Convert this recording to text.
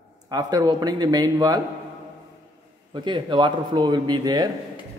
After opening the main valve, okay, the water flow will be there.